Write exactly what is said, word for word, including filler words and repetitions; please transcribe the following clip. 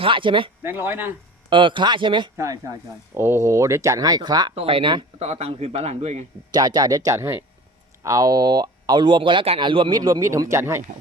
คละใช่ไหม แบงค์ร้อยนะ เออคละใช่ไหม ใช่ใช่ใช่ โอ้โห เดี๋ยวจัดให้คละไปนะ ต้องเอาตังค์คืนป้าหลังด้วยไง จ้าจ้าเดี๋ยวจัดให้ เอาเอารวมกันแล้วกันอ่ะรวมมิตรรวมมิตรผมจัดให้